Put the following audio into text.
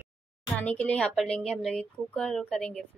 बनाने के लिए यहाँ पर लेंगे हम लोग एक कुकर और करेंगे।